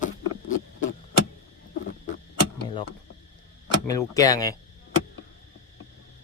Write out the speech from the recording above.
ไม่ล็อก ไม่รู้แก้ไง